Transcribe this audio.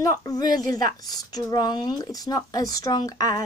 Not really that strong. It's not as strong as